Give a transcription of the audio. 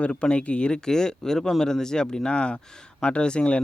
விற்பனைக்கு இருக்குது. விருப்பம் இருந்துச்சு அப்படின்னா மற்ற விஷயங்கள்.